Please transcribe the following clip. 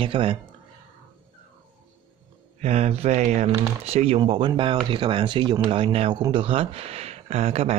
Nha các bạn. Về sử dụng bột bánh bao thì các bạn sử dụng loại nào cũng được hết. Các bạn.